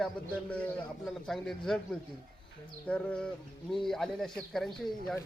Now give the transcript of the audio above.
याबद्दल आपल्याला चांगले रिझल्ट मिळतील. तर मी आलेल्या शेतकऱ्यांचे या.